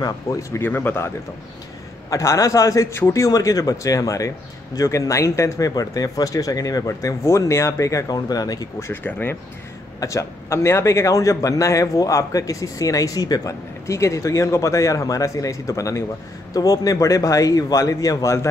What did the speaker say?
मैं आपको इस वीडियो में बता देता हूँ। 18 साल से छोटी उम्र के जो बच्चे हैं हमारे, जो कि 9th 10th में पढ़ते हैं, first year second year में पढ़ते हैं, वो नया पे का अकाउंट बनाने की कोशिश कर रहे हैं। अच्छा, अब नया पे का अकाउंट जब बनना है वो आपका किसी CNIC पे बनना है, ठीक है जी। तो ये उनको पता है यार हमारा CNIC तो बना नहीं हुआ, तो वो अपने बड़े भाई, वालिद या वालदा।